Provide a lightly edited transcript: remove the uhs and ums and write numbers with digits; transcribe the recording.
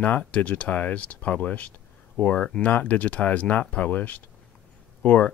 Not digitized, published, or not digitized, not published, or